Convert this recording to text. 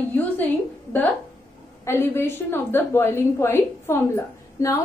Using the elevation of the boiling point formula. Now